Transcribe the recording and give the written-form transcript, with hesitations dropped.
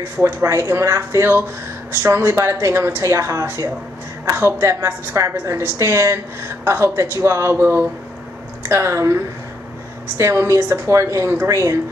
Forthright, and when I feel strongly about a thing, I'm going to tell y'all how I feel. I hope that my subscribers understand. I hope that you all will stand with me and support and agreeing.